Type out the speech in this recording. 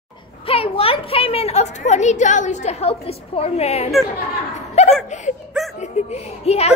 Pay one payment of $20 to help this poor man. He has.